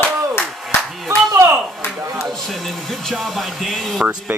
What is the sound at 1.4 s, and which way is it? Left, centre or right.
Speech, right.